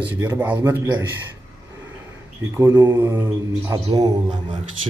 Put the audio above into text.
سيدي، ربع عظمات بلا عش، يكونوا à blanc والله ما.